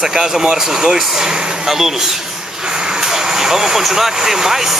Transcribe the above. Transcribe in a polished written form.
Nessa casa moram esses dois alunos. E vamos continuar que tem mais.